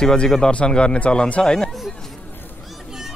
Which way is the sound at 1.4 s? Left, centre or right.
Centre.